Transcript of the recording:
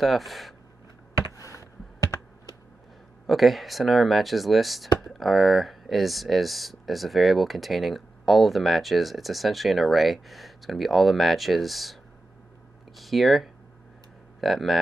Stuff. Okay, so now our matches list is a variable containing all of the matches. It's essentially an array. It's going to be all the matches here that match.